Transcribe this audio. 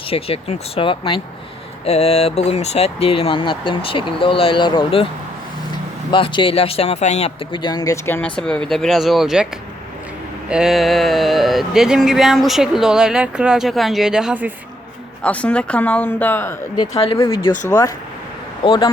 Çekecektim, kusura bakmayın. Bugün müsait değilim, anlattığım şekilde olaylar oldu. Bahçe ilaçlama falan yaptık. Videonun geç gelme sebebi de biraz o olacak. Dediğim gibi yani bu şekilde olaylar. Kraliçe Kanca'ya da hafif aslında kanalımda detaylı bir videosu var. Oradan.